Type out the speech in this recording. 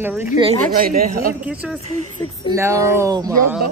Recreate it right now. Did get your sweet 16? No, Mom.